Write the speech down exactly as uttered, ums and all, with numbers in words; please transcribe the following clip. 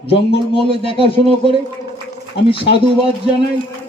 জঙ্গলমহলে দেখাশোনা করে, আমি সাধুবাদ জানাই।